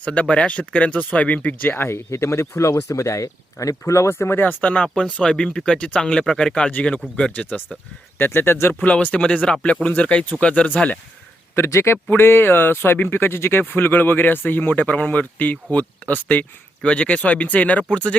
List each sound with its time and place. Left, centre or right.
0.0 s speech: left
1.8 s speech: left
4.1 s speech: left
4.6 s speech: left
8.2 s speech: left
8.8 s speech: left
9.2 s speech: left
11.5 s speech: left
12.1 s speech: left